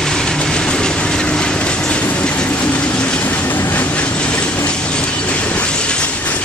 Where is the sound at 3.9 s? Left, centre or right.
Left.